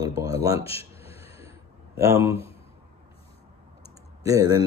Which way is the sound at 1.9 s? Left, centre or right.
Centre.